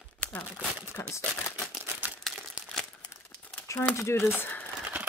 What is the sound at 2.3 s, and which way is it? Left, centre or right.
Crumpling, centre.